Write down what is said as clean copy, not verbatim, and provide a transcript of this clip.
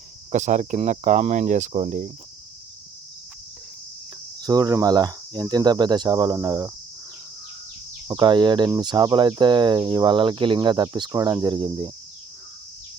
ఒకసారి కింద కామెంట్ చేసుకోండి. చూడ్రి మళ్ళా ఎంతెంత పెద్ద చేపలు ఉన్నాయో. ఒక 7-8 చేపలు అయితే ఈ వలలకి ఇంకా తప్పించుకోవడం జరిగింది.